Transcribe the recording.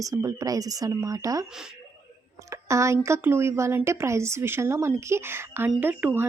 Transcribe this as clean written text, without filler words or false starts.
Reasonable prices అనమాట. ఇంకా clue ఇవ్వాలంటే ప్రైజెస్ విషయంలో మనకి అండర్ 200.